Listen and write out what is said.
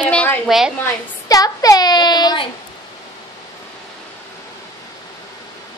With Mine. Stuffy.